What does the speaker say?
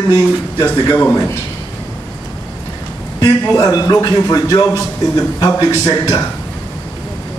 Just the government. People are looking for jobs in the public sector.